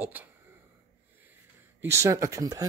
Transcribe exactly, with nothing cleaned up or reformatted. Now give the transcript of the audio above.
He sent a compendium.